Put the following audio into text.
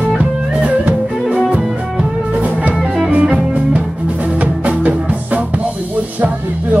Some call me Woodchop and Bill.